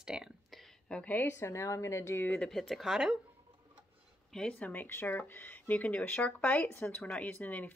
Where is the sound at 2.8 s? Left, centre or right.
Centre.